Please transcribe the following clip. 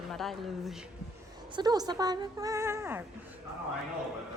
มาได้เลย สะดวกสบายมากๆ